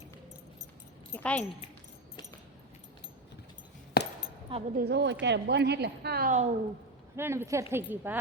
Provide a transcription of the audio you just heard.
કે કાંઈ નહીં. આ બધું જોવો, અત્યારે બંધ એટલે હાવ રણવિખેર થઈ ગયું.